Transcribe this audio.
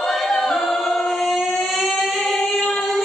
Hey.